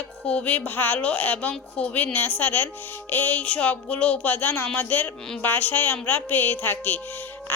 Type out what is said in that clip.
খুবই ভালো এবং খুবই ন্যাচারাল। এই সবগুলো উপাদান আমাদের বাসায় আমরা পেয়ে থাকি।